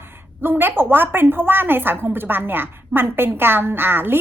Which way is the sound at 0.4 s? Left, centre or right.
Right.